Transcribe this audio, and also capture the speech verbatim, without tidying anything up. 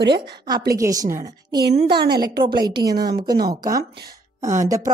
ഒരു ആപ്ലിക്കേഷനാണ്. ഇനി എന്താണ് ഇലക്ട്രോപ്ലേറ്റിംഗ് എന്ന് നമുക്ക് നോക്കാം. ദ.